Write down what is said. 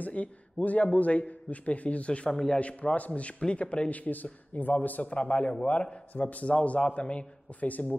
E use e abuse aí dos perfis dos seus familiares próximos, explica para eles que isso envolve o seu trabalho agora. Você vai precisar usar também o Facebook.